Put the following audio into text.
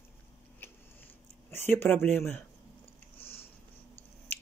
Все проблемы.